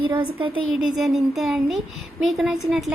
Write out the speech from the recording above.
ఈ రోజుకైతే ఈ డిజైన్ ఇంతే అండి. మీకు నచ్చినట్లయితే.